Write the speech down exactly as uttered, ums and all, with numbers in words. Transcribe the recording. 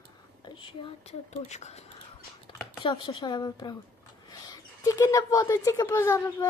А чия це точка? Все, все, все, я випрыгну. Тільки не воду, тільки бо зараз.